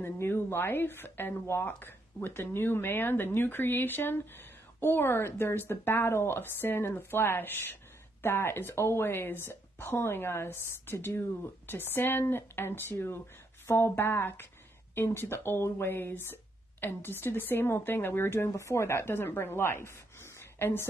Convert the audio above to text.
The new life and walk with the new man, the new creation, or there's the battle of sin in the flesh that is always pulling us to sin and to fall back into the old ways and just do the same old thing that we were doing before that doesn't bring life. And so